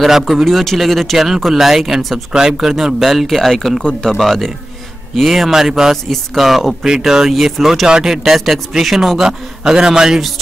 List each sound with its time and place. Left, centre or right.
0.0 s a man's voice: centre
2.3 s a man's voice: centre
3.3 s a man's voice: centre
5.5 s a man's voice: centre
7.8 s a man's voice: centre